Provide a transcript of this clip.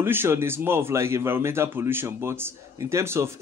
Pollution is more of like environmental pollution, but in terms of